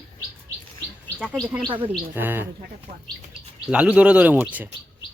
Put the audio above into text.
যাকে যেখানে পারবো দিয়ে দেবো। হ্যাঁ। লালু দৌড়ে দৌড়ে মরছে।